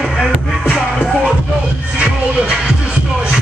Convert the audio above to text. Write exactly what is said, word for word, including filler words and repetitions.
And big time before Joe, she older, just start.